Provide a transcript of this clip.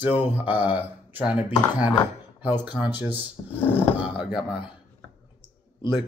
Still trying to be kind of health conscious. I got my liquid.